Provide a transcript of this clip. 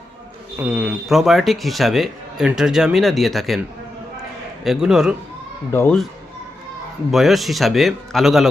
Probiotic হিসাবে এন্টারজামিনা দিয়ে থাকেন। এগুলোর ডোজ বয়স হিসাবে আলাদা।